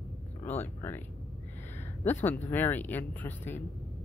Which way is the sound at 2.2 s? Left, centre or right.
Centre.